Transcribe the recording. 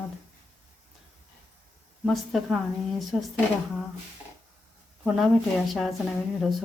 मस्त खा आणि स्वस्थ रहा. पुन्हा भेटूया अशाच नवीन व्हिडिओ.